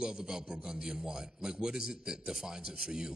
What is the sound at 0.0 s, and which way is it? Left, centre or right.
A man's voice, centre.